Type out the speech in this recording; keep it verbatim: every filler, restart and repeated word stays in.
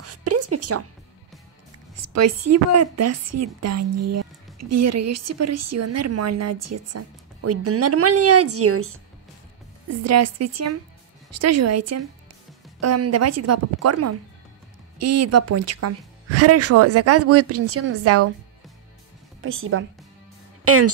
В принципе, все. Спасибо, до свидания. Вера, я же тебя просила нормально одеться. Ой, да нормально я оделась. Здравствуйте. Что желаете? Эм, давайте два попкорна и два пончика. Хорошо, заказ будет принесен в зал. Спасибо. Эндж.